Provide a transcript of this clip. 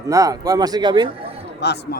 না, কয় মাসের গাভিন? 5 মাস।